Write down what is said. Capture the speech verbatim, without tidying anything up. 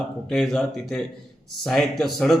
कुठे जा, तिथे साहित्य सडत.